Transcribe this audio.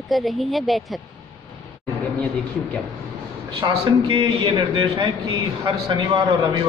कर रहे हैं बैठक। गर्मियाँ देखी क्या? शासन के ये निर्देश हैं कि हर शनिवार और रविवार।